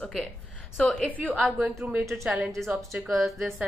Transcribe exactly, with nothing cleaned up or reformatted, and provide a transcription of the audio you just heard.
Okay, so if you are going through major challenges, obstacles, this